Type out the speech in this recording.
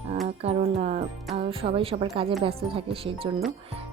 কারণ সবাই সবার কাজে ব্যস্ত থাকে সেই জন্য।